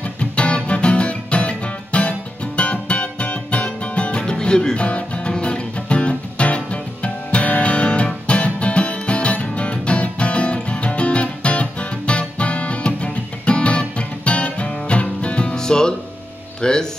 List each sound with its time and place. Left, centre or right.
0.0 s music: left